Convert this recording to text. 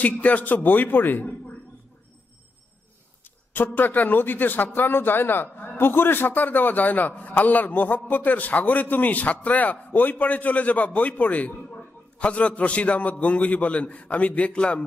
শিখতে আসছো বই পড়ে। ছোট্ট একটা নদীতে সাঁতরানো যায় না, পুকুরে সাঁতার দেওয়া যায় না, আল্লাহর মোহব্বতের সাগরে তুমি সাঁতরায়া ওই পারে চলে যাবা বই পড়ে। হযরত রশিদ আহমদ গঙ্গুহি বলেন, আমি দেখলাম।